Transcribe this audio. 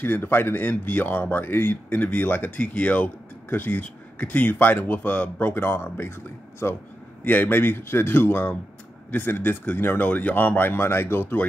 She didn't fight in the end via armbar. It ended via like a TKO because she continued fighting with a broken arm, basically. So yeah, maybe should do just ended this because you never know, your armbar might not go through or